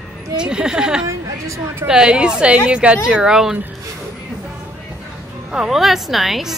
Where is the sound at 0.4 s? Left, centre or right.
Centre.